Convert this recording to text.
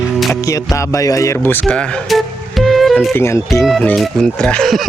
Aqui yo taba yo ayer busca anting-anting, na encontra.